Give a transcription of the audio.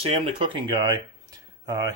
Sam the Cooking Guy.